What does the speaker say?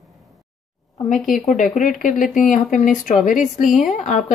अब मैं केक को डेकोरेट कर लेती हूँ। यहाँ पे मैंने स्ट्रॉबेरीज ली हैं, आप।